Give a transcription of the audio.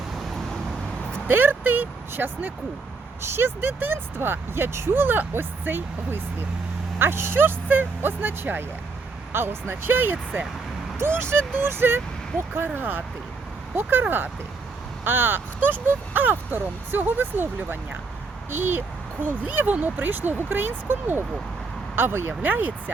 Втерти часнику. Ще з дитинства я чула ось цей вислів. А що ж це означає? А означає це дуже-дуже покарати. Покарати. А хто ж був автором цього висловлювання? І коли воно прийшло в українську мову? А виявляється,